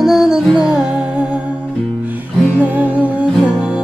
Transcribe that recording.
Na na na na.